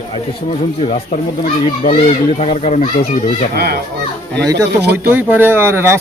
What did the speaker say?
আইতের সময় শুনছি রাস্তার মধ্যে নাকি ইট বালু এগুলি থাকার কারণে একটু অসুবিধা হয়েছে আপনাদের। মানে এটা তো হইতেই পারে। আর।